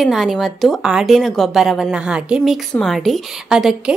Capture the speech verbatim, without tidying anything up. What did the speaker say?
ನಾನಿವತ್ತು ಆಡಿನ ಗೊಬ್ಬರವನ್ನು ಹಾಕಿ ಮಿಕ್ಸ್ ಮಾಡಿ ಅದಕ್ಕೆ.